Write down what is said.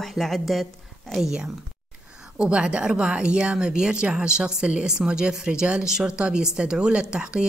لعدة أيام. وبعد 4 أيام بيرجع هالشخص اللي اسمه جيف، رجال الشرطة بيستدعوه للتحقيق.